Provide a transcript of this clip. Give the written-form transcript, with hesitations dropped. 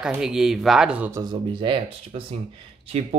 Carreguei vários outros objetos, tipo assim, tipo